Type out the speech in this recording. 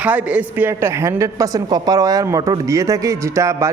5 HP একটা 100% copper wire motor দিয়ে থাকি, যেটা।